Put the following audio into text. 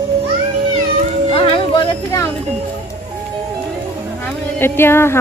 এতিয়া।